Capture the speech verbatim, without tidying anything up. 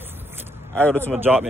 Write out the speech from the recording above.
I gotta go to my job.